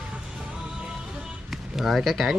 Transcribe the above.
Rồi cái cản.